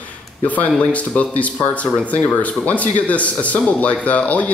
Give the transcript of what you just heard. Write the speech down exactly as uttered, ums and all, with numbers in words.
You'll find links to both these parts over in Thingiverse, but once you get this assembled like that, all you